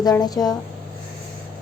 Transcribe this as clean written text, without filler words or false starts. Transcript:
जाण्याच्या.